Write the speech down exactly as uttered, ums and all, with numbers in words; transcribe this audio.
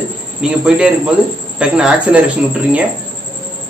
நீங்கள் போயிட்டே இருக்கும்போது டக்குன்னு ஆக்சலரேஷன் விட்டுறீங்க.